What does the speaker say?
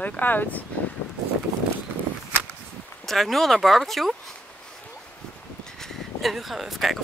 Leuk uit. Het ruikt nu al naar barbecue. En nu gaan we even kijken.